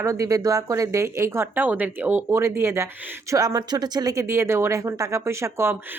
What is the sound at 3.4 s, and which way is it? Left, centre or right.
Speech, right.